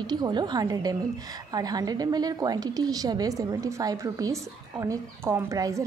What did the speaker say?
হলো 100 ml, আর 100 ml এর quantity হিসাবে 75 রুপিস অনেক কম প্রাইসের।